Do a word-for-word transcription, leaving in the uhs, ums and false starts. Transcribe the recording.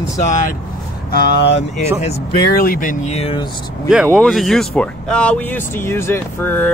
Inside. Um, it So- has barely been used. We Yeah, what was it used for? Uh, we used to use it for.